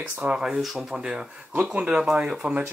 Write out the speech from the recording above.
Extra-Reihe schon von der Rückrunde dabei von Magic.